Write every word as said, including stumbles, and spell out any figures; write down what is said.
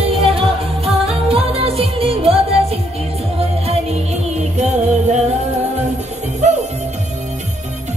也好，啊，我的心里，我的心底只会爱你一个人。